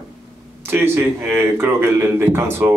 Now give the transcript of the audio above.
Sí, creo que el descanso.